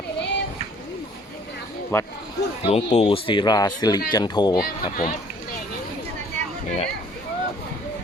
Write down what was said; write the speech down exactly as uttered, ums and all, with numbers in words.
วัด หลวงปู่ศิราสิริจันโทครับผม นี่ฮะ